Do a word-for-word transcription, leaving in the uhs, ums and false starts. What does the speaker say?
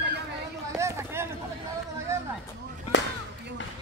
La guerra, ¿qué? Me está declarando la guerra.